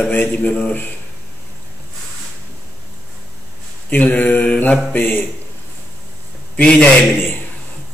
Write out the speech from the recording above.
Ŋapi Biydjayimini.